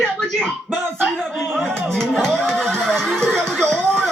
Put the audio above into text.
아버지. 맞습니다. 민국이 아버지. 민국이 아버지.